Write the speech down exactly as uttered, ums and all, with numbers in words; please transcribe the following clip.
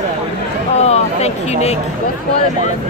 Oh, thank you, Nick. Go Spider-Man.